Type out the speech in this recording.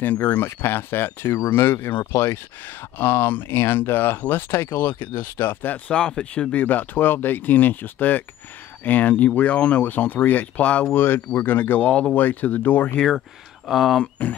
Very much past that to remove and replace. Let's take a look at this stuff. That soffit should be about 12 to 18 inches thick, and we all know it's on 3/8 plywood. We're going to go all the way to the door here.